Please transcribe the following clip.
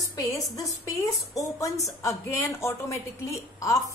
Space, the space opens again automatically after.